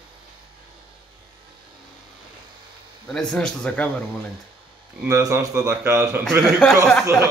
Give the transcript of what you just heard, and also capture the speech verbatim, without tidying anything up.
Reci nešto za kameru, molim te. Ne znam što da kažem, vidim kosu.